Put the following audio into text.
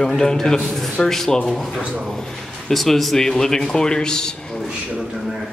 Going down to the first level. First level. This was the living quarters. Holy shit, look down there.